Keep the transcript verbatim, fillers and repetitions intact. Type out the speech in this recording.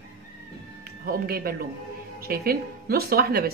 هقوم جايبه اللومي، شايفين نص واحدة بس.